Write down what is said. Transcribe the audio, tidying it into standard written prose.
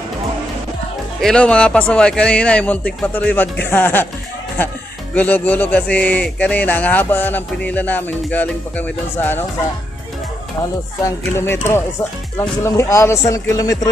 Hello mga pasaway, kanina ay muntik pa tuloy magka gulo-gulo kasi kanina ang haba ng pinila namin, galing pa kami doon sa ano, sa halos isang kilometro, halos isang kilometro.